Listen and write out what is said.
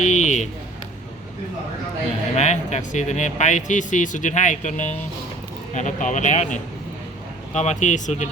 เห็นไหมจาก C ตัวนี้ไปที่ C 0.5 อีกตัวหนึ่ง เราต่อไปแล้วเนี่ย ก็มาที่